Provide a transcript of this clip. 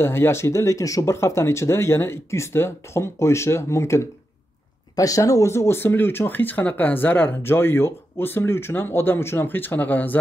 Yashaydi, lekin shu bir haftani ichida yana 200 ta tuxum qo'yishi mumkin. Pashshani o'zi o'simlik uchun hech qanaqa zarar joyi yo'q. O'simlik uchun ham, odam uchun ham hech qanaqa.